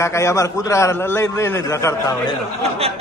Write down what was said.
કાકા એ અમારા કૂતરા લઈને લઈને રખડતા હોય.